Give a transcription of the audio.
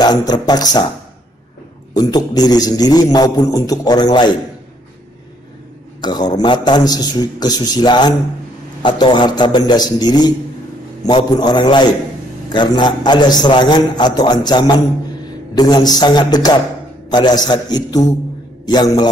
Terpaksa untuk diri sendiri maupun untuk orang lain. Kehormatan, kesusilaan atau harta benda sendiri maupun orang lain karena ada serangan atau ancaman dengan sangat dekat pada saat itu yang.